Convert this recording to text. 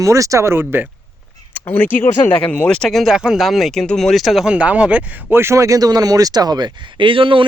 মরিচটা আবার উঠবে। উনি কী করছেন দেখেন, মরিচটা কিন্তু এখন দাম নেই, কিন্তু মরিচটা যখন দাম হবে ওই সময় কিন্তু ওনার মরিচটা হবে। এই জন্য উনি।